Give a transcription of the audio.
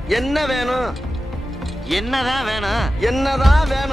என்ன வேணும்? என்னதான் வேணும்? என்னதான் வேணும்?